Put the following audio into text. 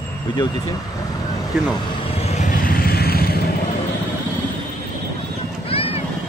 Вы делаете фильм? Кино.